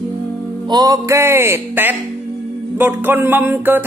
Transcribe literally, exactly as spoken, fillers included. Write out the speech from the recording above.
Ok, test một con mâm cơ.